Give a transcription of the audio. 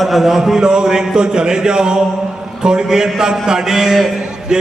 اضافی لوک رنگ توں چلے جاؤ، تھوڑی دیر تک تہاڈے۔